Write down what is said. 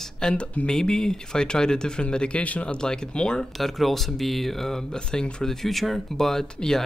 And maybe if I tried a different medication, I'd like it more. That could also be a thing for the future. But yeah,